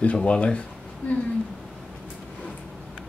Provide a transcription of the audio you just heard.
This from One Life.